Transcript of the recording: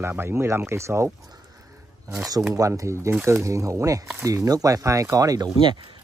Là 75 cây số. Xung quanh thì dân cư hiện hữu nè, điện nước wifi có đầy đủ nha.